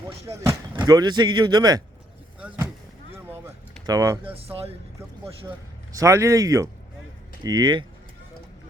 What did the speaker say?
Hoş geldin. Gördüyse gidiyorsun değil mi? Gitmez mi? Gidiyorum abi. Tamam. Gel sahil, Köprübaşı. Salih'e gidiyorum. İyi.